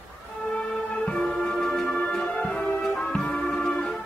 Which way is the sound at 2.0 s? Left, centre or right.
Centre.